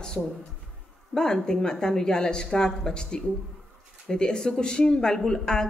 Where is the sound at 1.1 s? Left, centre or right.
Centre.